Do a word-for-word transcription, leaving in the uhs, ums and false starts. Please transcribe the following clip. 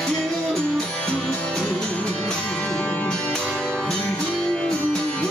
You, you.